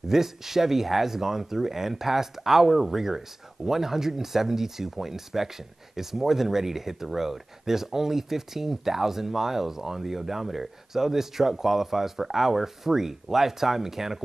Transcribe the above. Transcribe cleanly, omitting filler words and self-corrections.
This Chevy has gone through and passed our rigorous 172-point inspection. It's more than ready to hit the road. There's only 15,000 miles on the odometer, so this truck qualifies for our free lifetime mechanical